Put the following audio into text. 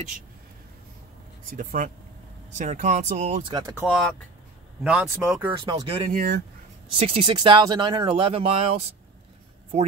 See the front center console. It's got the clock. Non-smoker, smells good in here. 66,911 miles.